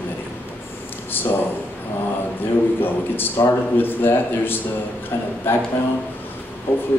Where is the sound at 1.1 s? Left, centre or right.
Left.